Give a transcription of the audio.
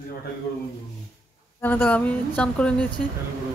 এখানে তো আমি চান করে নিয়েছি।